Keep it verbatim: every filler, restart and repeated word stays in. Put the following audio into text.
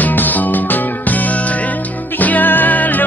እንዲህ ያለው።